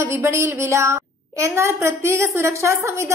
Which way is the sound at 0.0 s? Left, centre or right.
Right.